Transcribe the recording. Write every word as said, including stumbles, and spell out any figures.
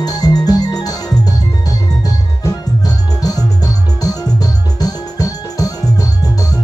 (no speech)